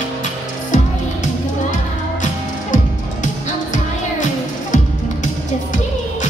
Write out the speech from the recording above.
Sorry, can't go out. I'm tired. Just kidding.